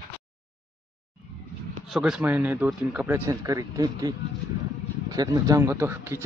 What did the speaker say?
So guys मैंने 2-3 कपड़े change करी क्योंकि खेत में जाऊंगा तो कीचड़।